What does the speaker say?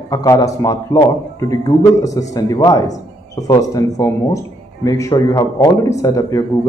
Aqara Smart Lock to the Google Assistant device. So first and foremost, make sure you have already set up your Google